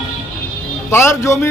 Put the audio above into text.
তার জমি।